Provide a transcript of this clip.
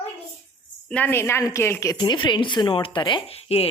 ನಾನು ಕೇಳ್ಕೊತೀನಿ, ಫ್ರೆಂಡ್ಸು ನೋಡ್ತಾರೆ, ಹೇಳು.